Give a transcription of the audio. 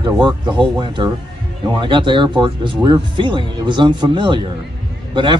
To work the whole winter, and when I got to the airport, this weird feeling, it was unfamiliar. But after